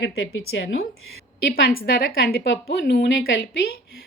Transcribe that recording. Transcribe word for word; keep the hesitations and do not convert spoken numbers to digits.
తెప్పించాను. ఈ పంచదార, కందిపప్పు, నూనె కలిపి.